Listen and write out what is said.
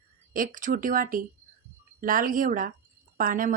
एक छोटी वाटी लाल घेवडा पाण्यामध्ये.